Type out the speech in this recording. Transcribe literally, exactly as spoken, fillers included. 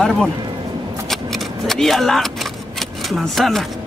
Árbol sería la manzana.